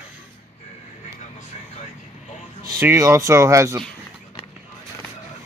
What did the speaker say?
She also has a.